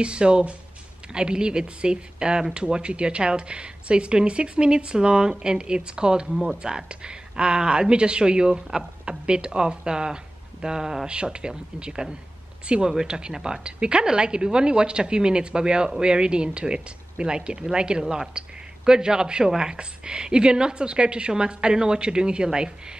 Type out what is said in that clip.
So I believe it's safe to watch with your child. So it's 26 minutes long and it's called Mozzart. Let me just show you a bit of the short film and you can see what we're talking about. We kind of like it. We've only watched a few minutes, but we're already into it. We like it. We like it a lot. Good job, Showmax. If you're not subscribed to Showmax, I don't know what you're doing with your life.